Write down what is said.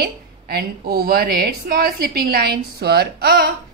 And over it small sleeping line, swar A.